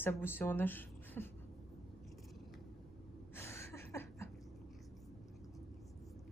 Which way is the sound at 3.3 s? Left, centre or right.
Centre.